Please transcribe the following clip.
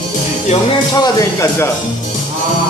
영양처가 되니까 이제.